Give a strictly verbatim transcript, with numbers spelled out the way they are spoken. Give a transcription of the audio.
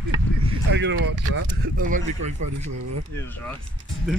I'm gonna watch that. That might be quite funny for me. Yeah, right.